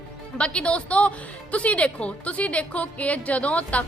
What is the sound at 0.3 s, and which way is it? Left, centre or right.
A woman's voice, left.